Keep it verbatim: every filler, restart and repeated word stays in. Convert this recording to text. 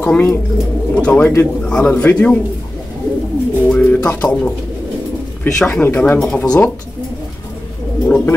رقمي متواجد على الفيديو وتحت امركم في شحن لجميع المحافظات، وربنا.